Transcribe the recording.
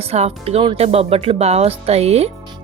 సాఫ్ట్గా ఉంటే బొబ్బట్లు బాగా వస్తాయి.